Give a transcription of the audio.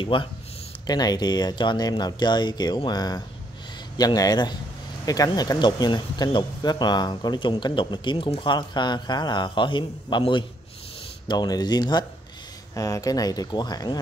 Quá. Cái này thì cho anh em nào chơi kiểu mà văn nghệ thôi. Cái cánh này cánh đục nha nè, cánh đục rất là có, nói chung cánh đục này kiếm cũng khá là khó hiếm. 30. Đồ này là zin hết. Cái này thì của hãng.